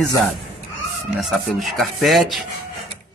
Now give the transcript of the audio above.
Vou começar pelos carpetes.